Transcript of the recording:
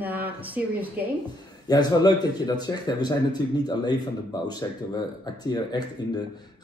Serious Game? Ja, het is wel leuk dat je dat zegt, hè. We zijn natuurlijk niet alleen van de bouwsector. We acteren echt in de